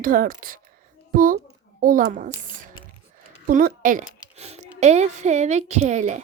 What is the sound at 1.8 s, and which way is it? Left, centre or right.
Speech, right.